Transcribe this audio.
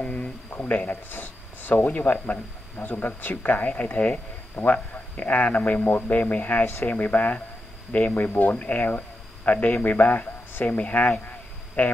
Không để là số như vậy mà nó dùng các chữ cái thay thế, đúng không ạ? Như A là 11, B 12, C 13, D 14, E D 13, C 12, E.